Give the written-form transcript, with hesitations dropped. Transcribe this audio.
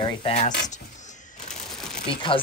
Very fast because